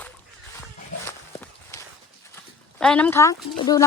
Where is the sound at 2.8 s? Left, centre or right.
Centre.